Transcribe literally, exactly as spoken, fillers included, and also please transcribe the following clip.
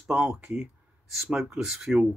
Sparky smokeless fuel.